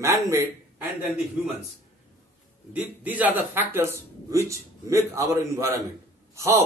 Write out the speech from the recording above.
Man-made and then the humans. These are the factors which make our environment. How?